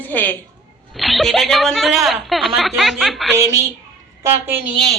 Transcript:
দেখেছো বন্ধুরা, আমার জঙ্গি প্রেমিকাকে নিয়ে।